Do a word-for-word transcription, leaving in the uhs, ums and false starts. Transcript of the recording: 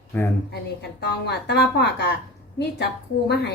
แม่น อันนี้กันตองว่าแต่ว่าพ่อก็มีจับคู่มาให้